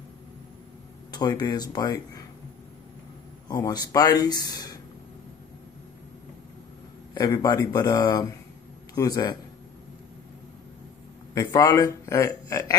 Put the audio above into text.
Toy Biz bike. All my Spideys. Everybody but who is that? McFarlane.